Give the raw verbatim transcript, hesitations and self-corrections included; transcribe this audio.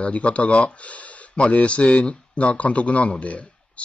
やり方が、まあ冷静な監督なので、